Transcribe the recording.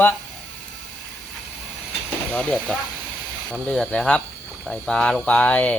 รอเดือดก่อน น้ำเดือดแล้วครับ ใส่ปลาลงไป